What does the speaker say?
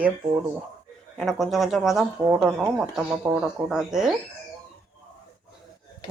போடுவோம். ஏன்னா கொஞ்சம் கொஞ்சமாக தான் போடணும், மொத்தமாக போடக்கூடாது.